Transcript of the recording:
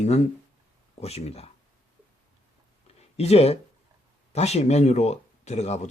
있는 곳입니다. 이제 다시 메뉴로 들어가 보도록.